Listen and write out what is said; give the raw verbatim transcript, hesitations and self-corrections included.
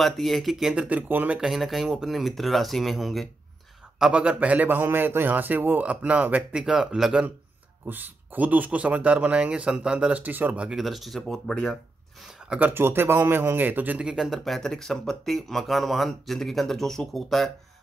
बात यह है कि केंद्र त्रिकोण में कहीं ना कहीं वो अपने मित्र राशि में होंगे। अब अगर पहले भाव में है तो यहाँ से वो अपना व्यक्ति का लगन उस खुद उसको समझदार बनाएंगे, संतान दृष्टि से और भाग्य की दृष्टि से बहुत बढ़िया। अगर चौथे भाव में होंगे तो जिंदगी के अंदर पैतृक संपत्ति, मकान, वाहन, जिंदगी के अंदर जो सुख होता है।